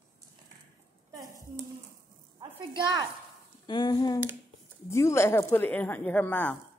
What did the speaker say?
I forgot. Mm-hmm. You let her put it in her mouth.